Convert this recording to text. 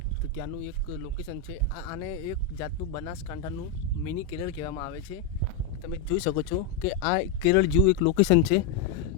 તો ત્યાંનું એક લોકેશન છે. આને એક જાતનું બનાસકાંઠાનું મિની કેરળ કહેવામાં આવે છે. તમે જોઈ શકો છો કે આ કેરળ જેવું એક લોકેશન છે.